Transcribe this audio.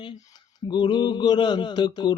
Guru Granth.